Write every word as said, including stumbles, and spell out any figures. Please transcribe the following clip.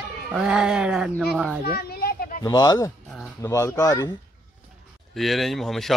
नमाज। नमाज नमाज घर ही। ये रहे जी मोहम्मद शाह।